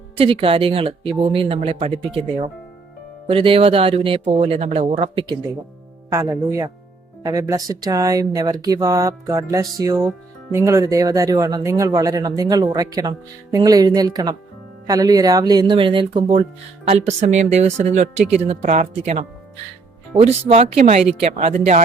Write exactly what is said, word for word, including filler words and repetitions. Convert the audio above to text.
ഒത്തിരി കാര്യങ്ങൾ ഈ ഭൂമിയിൽ നമ്മളെ പഠിപ്പിക്കും ദൈവം. ഒരു ദേവദാരുവിനെ പോലെ നമ്മളെ ഉറപ്പിക്കും ദൈവം. Hallelujah. Have a blessed time. Never give up. God bless you. നിങ്ങളൊരു ദേവദാരുവാണ്. നിങ്ങൾ വളരണം, നിങ്ങൾ ഉറയ്ക്കണം, നിങ്ങൾ എഴുന്നേൽക്കണം. ഹല്ലേലൂയ. രാവിലെ എന്നും എഴുന്നേൽക്കുമ്പോൾ അല്പസമയം ദൈവസന്നിധിയിൽ ഒറ്റയ്ക്കിരുന്ന് പ്രാർത്ഥിക്കണം. ഒരു വാക്യമായിരിക്കാം, അതിന്റെ.